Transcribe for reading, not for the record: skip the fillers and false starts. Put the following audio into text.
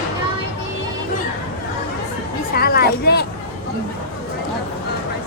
มีสาหร่ายด้วย